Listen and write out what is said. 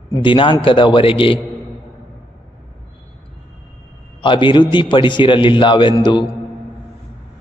ದಿನಾಂಕದವರೆಗೆ ಅಭಿವೃದ್ಧಿಪಡಿಸಿರಲಿಲ್ಲವೆಂದು.